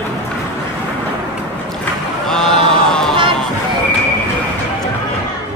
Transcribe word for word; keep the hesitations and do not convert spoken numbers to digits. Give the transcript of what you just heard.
Ah.